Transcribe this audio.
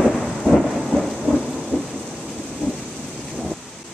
(no speech)